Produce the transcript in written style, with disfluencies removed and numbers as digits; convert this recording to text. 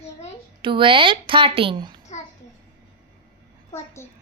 12, 13। 13, 14।